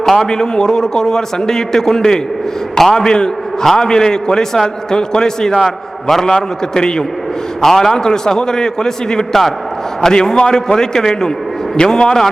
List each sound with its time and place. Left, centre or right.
0.0 s a man's voice: centre